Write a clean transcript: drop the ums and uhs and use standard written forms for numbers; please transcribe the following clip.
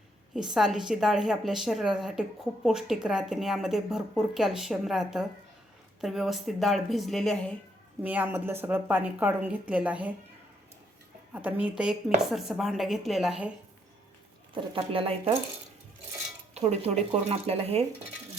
ही सालीची डाळ ही आपल्या शरीरासाठी खूप पौष्टिक राहते आणि यामध्ये भरपूर कॅल्शियम राहतं. तर व्यवस्थित डाळ भिजलेली आहे. मी यामधलं सगळं पाणी काढून घेतलेलं आहे. आता मी इथं एक मिक्सरचं भांडं घेतलेलं आहे. तर आता आपल्याला इथं थोडी थोडी करून आपल्याला हे.